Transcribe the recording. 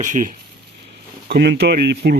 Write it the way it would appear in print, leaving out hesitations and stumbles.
Ваші коментарі.